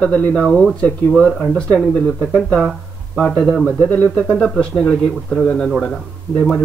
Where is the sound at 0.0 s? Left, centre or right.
Centre.